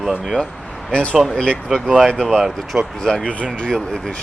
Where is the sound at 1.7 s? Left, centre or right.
Centre.